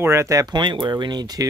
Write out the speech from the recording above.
We're at that point where we need to